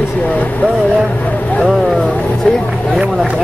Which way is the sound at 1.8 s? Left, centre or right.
Centre.